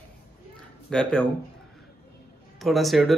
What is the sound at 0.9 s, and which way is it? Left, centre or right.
Speech, centre.